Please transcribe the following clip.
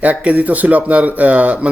1 KG তো ছিল আপনার মানে।